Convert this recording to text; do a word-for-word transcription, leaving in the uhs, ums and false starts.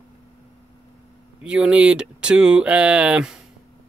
You need to uh,